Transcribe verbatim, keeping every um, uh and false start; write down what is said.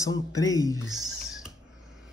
São três.